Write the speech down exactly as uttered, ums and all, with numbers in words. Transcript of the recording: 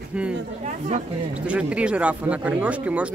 Что же три жирафа на кормежке можно.